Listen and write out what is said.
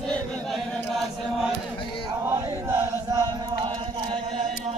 بين الناس واجبي. عوايد الأسلام.